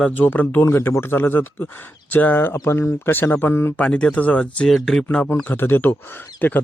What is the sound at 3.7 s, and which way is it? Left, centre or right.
Speech, centre.